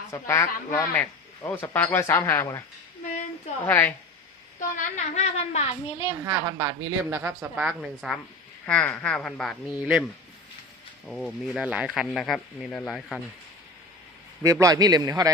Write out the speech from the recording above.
สปาร์คล้อแม็กโอ้สปาร์ค135หมดนะ แม่นจ้ะ เท่าไหร่ ตัวนั้นน่ะ5,000 บาทมีเล่ม 5,000 บาทมีเล่มนะครับสปาร์ค135 5,000 บาทมีเล่ม โอ้มีหลายๆคันนะครับ มีหลายๆคัน เรียบร้อยมีเล่มเนี่ยเท่าไหร่